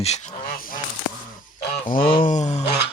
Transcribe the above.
Aa.